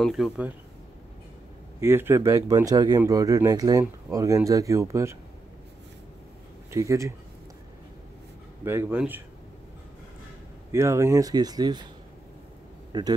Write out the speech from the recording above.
के ऊपर। ये इस पर बैक बंच आ गई, embroidered neck line organza के ऊपर, ठीक है जी, बैक बंच। ये आ गई हैं इसकी स्लीव्स। डिटेल।